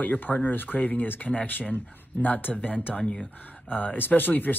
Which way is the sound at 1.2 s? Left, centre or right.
Left.